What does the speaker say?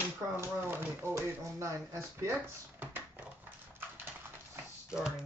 Crown Royal and the 0809 SPX. Starting